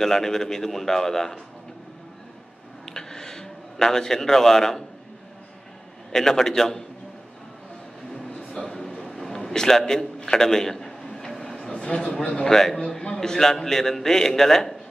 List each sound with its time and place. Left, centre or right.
0.0 s a man's voice: centre
2.8 s a sound: centre
6.1 s a man's voice: centre
8.5 s a sound: centre
11.5 s a man's voice: left
12.4 s a man's voice: centre